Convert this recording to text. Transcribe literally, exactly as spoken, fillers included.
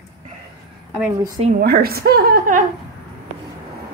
I mean, we've seen worse.